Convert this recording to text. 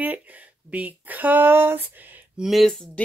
Because Miss D.